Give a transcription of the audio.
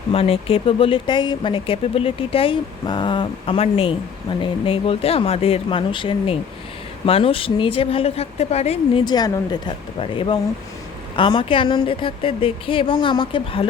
মানে ক্যাপেবিলিটিটাই আমার নেই, মানে নেই বলতে আমাদের মানুষের নেই। মানুষ নিজে ভালো থাকতে পারে, নিজে আনন্দে থাকতে পারে এবং আমাকে আনন্দে থাকতে দেখে এবং আমাকে ভালো।